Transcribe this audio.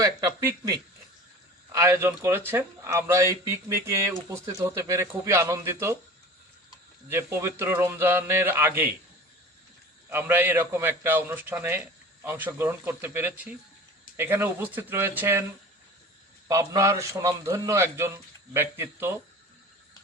একটা পিকনিক আয়োজন করেছেন। আমরা এই পিকনিকে উপস্থিত হতে পেরে খুবই আনন্দিত যে পবিত্র রমজানের আগে আমরা এরকম একটা অনুষ্ঠানে অংশগ্রহণ করতে পেরেছি। এখানে উপস্থিত রয়েছেন পাবনার স্বনামধন্য একজন ব্যক্তিত্ব।